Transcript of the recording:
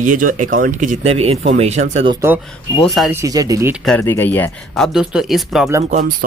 ये जो अकाउंट की जितने भी इंफॉर्मेशन है दोस्तों वो सारी चीज़ें डिलीट कर दी गई है। अब दोस्तों इस प्रॉब्लम को हम